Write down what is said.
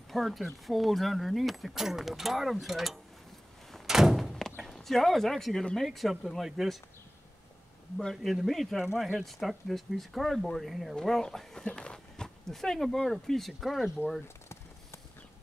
Part that folds underneath to cover the bottom side. See, I was actually going to make something like this, but in the meantime, I had stuck this piece of cardboard in here. Well, the thing about a piece of cardboard,